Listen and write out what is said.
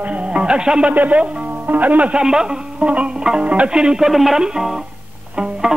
Ak Samba Debbo ak Masamba ak Serigne Kodou Maram.